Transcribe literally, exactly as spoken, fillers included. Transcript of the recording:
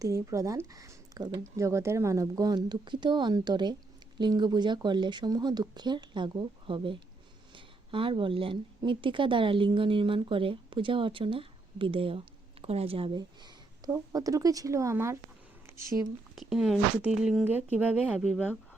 তিনি প্রদান করবেন। জগতের মানবগণ দুঃখিত অন্তরে লিঙ্গ পূজা করলে সমূহ দুঃখের লাঘব হবে। আর বললেন, মৃত্তিকা দ্বারা লিঙ্গ নির্মাণ করে পূজা অর্চনা বিধেয় করা যাবে। তো অতটুকুই ছিল আমার শিব জ্যোতির্লিঙ্গে কীভাবে আবির্ভাব।